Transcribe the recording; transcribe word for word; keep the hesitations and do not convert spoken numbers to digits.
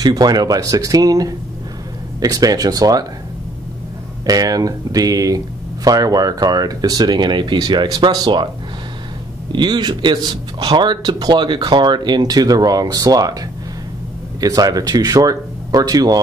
two point oh by sixteen expansion slot, and the FireWire card is sitting in a P C I Express slot. Usually, it's hard to plug a card into the wrong slot. It's either too short or too long.